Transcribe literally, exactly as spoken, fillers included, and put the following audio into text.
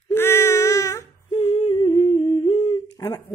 அதான்.